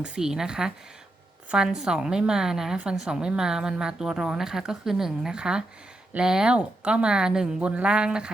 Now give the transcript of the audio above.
4 นะคะ ฟัน 2 ไม่มานะ ฟัน 2 ไม่มา มันมาตัวรองนะคะ ก็คือ 1 นะคะ แล้วก็มา 1 บนล่างนะคะ